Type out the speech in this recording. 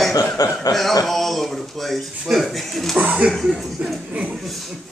Man, I'm all over the place, but.